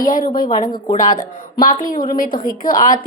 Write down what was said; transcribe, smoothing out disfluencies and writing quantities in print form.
5000 ரூபாய் வழங்கக்கூடாது. மகளிர் உரிமை தொகைக்கு.